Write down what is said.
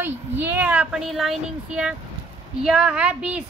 ये है अपनी लाइनिंग सी है, या है 20।